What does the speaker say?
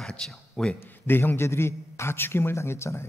하죠. 왜? 내 형제들이 다 죽임을 당했잖아요.